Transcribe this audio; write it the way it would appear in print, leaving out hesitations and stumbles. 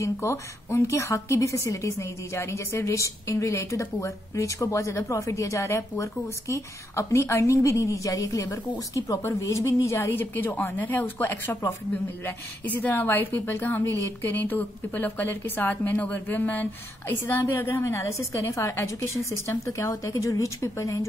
जिनको उनके हक की भी फैसिलिटीज नहीं दी जा रही। जैसे rich in relate to the poor, rich को बहुत ज्यादा प्रॉफिट दिया जा रहा है, पुअर को उसकी अपनी अर्निंग भी नहीं दी जा रही, एक लेबर को उसकी प्रॉपर वेज भी नहीं दी जा रही, जबकि जो ऑनर है उसको एक्स्ट्रा प्रॉफिट भी मिल रहा है। इसी तरह व्हाइट पीपल का हम रिलेट करें तो people of colour के साथ, man over women. इसी तरह फिर अगर हम एनालिसिस करें for education system तो क्या होता है कि जो रिच पीपल हैं, जो